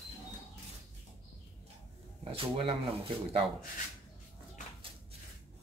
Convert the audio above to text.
Mã số 45 là một cây ổi tàu.